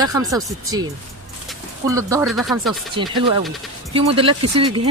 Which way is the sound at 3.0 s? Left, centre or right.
Centre.